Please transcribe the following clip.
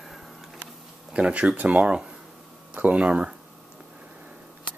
Gonna troop tomorrow. Clone armor.